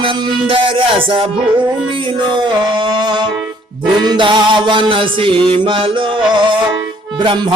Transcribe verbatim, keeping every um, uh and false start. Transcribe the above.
ఆనందరస భూమిలో, బృందావన సీమలో బ్రహ్మ.